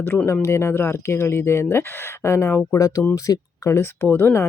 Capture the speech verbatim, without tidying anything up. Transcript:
ನಮ್ಮದೇನಾದರೂ ಹರಕೆಗಳಿದೆ ಅಂದರೆ ನಾವು ಕೂಡ ತುಂಬಿಸಿ ಕಳಿಸ್ಬೋದು. ನಾನು.